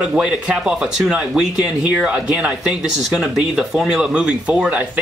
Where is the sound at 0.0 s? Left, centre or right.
Centre.